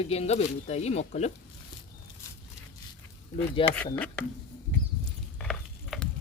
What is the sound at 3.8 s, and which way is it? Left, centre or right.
Speech, centre.